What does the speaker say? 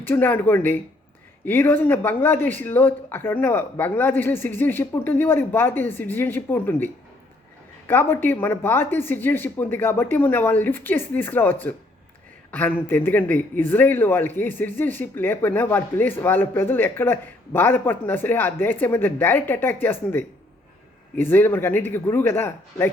ఇచ్చున్నా అనుకోండి, ఈ రోజున బంగ్లాదేశ్లో అక్కడ ఉన్న బంగ్లాదేశ్లో సిటిజన్షిప్ ఉంటుంది, వారికి భారతీయ సిటిజన్షిప్ ఉంటుంది. కాబట్టి మన భారతీయ సిటిజన్షిప్ ఉంది కాబట్టి మనం వాళ్ళని లిఫ్ట్ చేసి తీసుకురావచ్చు. అంతెందుకండి, ఇజ్రాయిల్ వాళ్ళకి సిటిజన్షిప్ లేకపోయినా వాళ్ళ ప్లేస్, వాళ్ళ ప్రజలు ఎక్కడ బాధపడుతున్నా సరే ఆ దేశం మీద డైరెక్ట్ అటాక్ చేస్తుంది. ఇజ్రాయిల్ మనకు అన్నిటికీ గురువు కదా. లైక్.